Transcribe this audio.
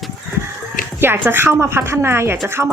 อยากจะเข้ามาพัฒนาอยากจะเข้ามา